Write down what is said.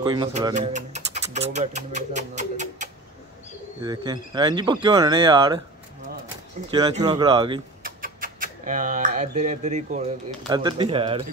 कोई मसला नहीं। दो बैठे ने मेरे सामने। ये देखें, इंज पक्के होने ने यार। चिड़ा चुड़ा करा गई। इधर ही कोल। इधर दी है।